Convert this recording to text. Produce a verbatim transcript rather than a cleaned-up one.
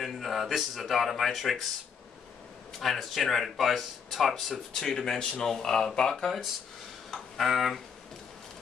Uh, this is a data matrix, and it's generated both types of two-dimensional uh, barcodes. Um,